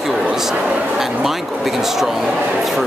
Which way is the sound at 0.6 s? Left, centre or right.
Right.